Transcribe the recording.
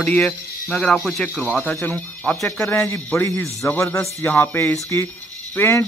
है। मैं अगर आपको चेक करवाता चलूं, आप चेक कर रहे हैं जी, बड़ी ही ज़बरदस्त यहाँ पे इसकी पेंट।